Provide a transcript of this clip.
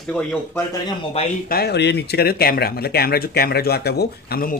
देखो ये ऊपर करेंगे मोबाइल का है और ये नीचे करेंगे कैमरा, मतलब कैमरा जो आता है वो हम लोग।